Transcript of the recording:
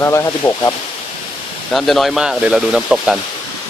2556 ครับ น้ำจะน้อยมาก เดี๋ยวเราดูน้ำตกกัน